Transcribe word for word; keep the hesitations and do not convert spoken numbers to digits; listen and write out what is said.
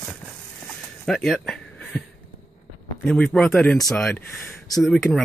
Not yet. And we've brought that inside so that we can run.